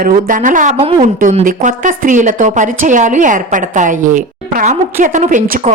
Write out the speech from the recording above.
ధనలాభం ఉంటుంది. కొత్త స్త్రీలతో పరిచయాలు ఏర్పడతాయి. ప్రాముఖ్యతను పెంచుకో.